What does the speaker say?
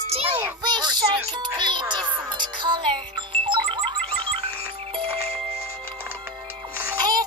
Still wish I could be a different color. Pay